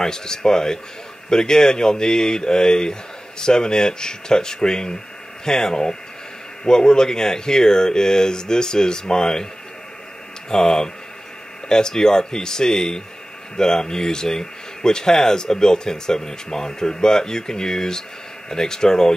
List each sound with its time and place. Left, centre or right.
0.0 s speech: left
10.5 s speech: centre